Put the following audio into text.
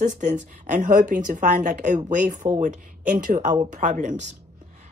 Assistance and hoping to find like a way forward into our problems.